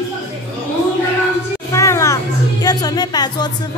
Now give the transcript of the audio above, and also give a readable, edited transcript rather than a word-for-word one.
饭了，要准备摆桌吃饭。